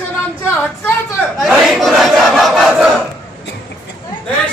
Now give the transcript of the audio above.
आमच्या हक्काचं.